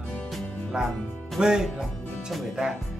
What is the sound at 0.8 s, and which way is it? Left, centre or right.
Speech, centre.